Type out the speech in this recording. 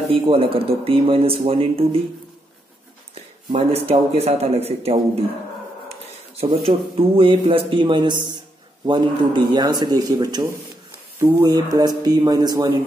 D को अलग कर दो, p minus 1 into d minus Q के साथ अलग से क्यू डी। सो बच्चों 2a plus p minus 1 into d, यहां से देखिए बच्चों 2a plus p minus 1।